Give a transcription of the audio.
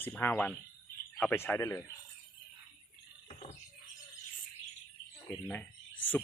15 วัน เอาไปใช้ได้เลย เห็นไหม